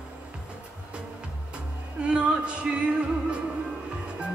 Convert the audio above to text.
Ночью.